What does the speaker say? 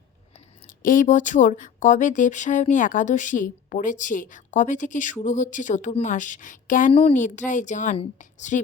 এই বছর কবে দেবশয়নী একাদশী পড়েছে, কবে থেকে শুরু হচ্ছে চতুর্মাস, কেন নিদ্রায় যান শ্রী